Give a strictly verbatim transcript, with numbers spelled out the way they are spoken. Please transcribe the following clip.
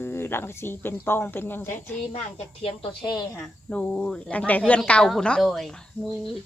หลังสีเป็นปองเป็นหยัง จากที่มั่งจากเทียงตัวเช่ค่ะ ดูตั้งแต่เฮือนเก่าพุ่นเนาะ โดย ดู